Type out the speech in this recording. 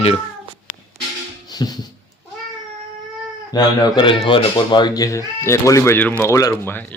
નાવ નાવ કરે છે. સવારના પોરમાં આવી ગયા છે. એક ઓલી બાજુ રૂમમાં, ઓલા રૂમમાં.